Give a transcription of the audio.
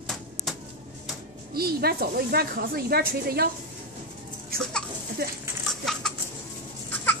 一边走路一边咳嗽，一边捶着腰，捶，对。